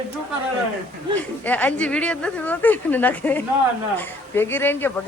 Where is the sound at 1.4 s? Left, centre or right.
Centre.